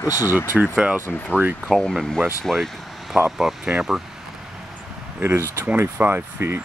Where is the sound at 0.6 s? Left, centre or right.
Centre.